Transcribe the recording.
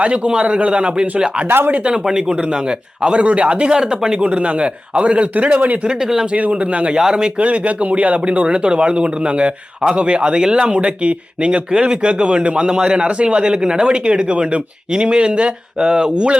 ராஜகுமாரர்கள் தான் அப்படின்னு சொல்லி அடாவடித்தனம் பண்ணி கொண்டிருந்தாங்க. அவர்களுடைய அதிகாரத்தை பண்ணி கொண்டிருந்தாங்க. அவர்கள் திருட வேண்டிய திருட்டுகள் எல்லாம் செய்து கொண்டிருந்தாங்க. யாருமே கேள்வி கேட்க முடியாது அப்படின்ற ஒரு எண்ணத்தோடு வாழ்ந்து கொண்டிருந்தாங்க. ஆகவே அதையெல்லாம் முடக்கி நீங்கள் கேள்வி கேட்க வேண்டும், அந்த மாதிரியான அரசியல்வாதிகளுக்கு நடவடிக்கை எடுக்க வேண்டும். இனிமேல் இந்த ஊழல்